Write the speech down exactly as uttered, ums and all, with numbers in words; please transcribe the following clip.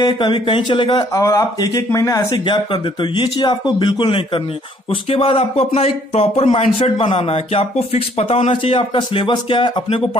कभी कहीं चले गए और आप एक एक महीना ऐसे गैप कर देते हो। ये चीज आपको बिल्कुल नहीं करनी है। उसके बाद आपको अपना एक प्रॉपर माइंडसेट बनाना है कि आपको फिक्स पता होना चाहिए आपका सिलेबस क्या है, अपने को।